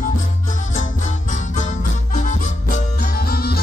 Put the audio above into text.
(no speech)